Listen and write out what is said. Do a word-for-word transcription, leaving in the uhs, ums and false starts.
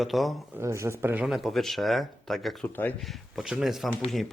O to, że sprężone powietrze, tak jak tutaj, potrzebne jest Wam później.